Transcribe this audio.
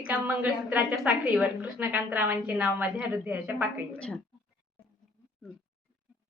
मंगळसूत्राच्या साखळीवर, कृष्णकांतरावांचे नाव माझ्या हृदयाच्या पाकळीवर. छान.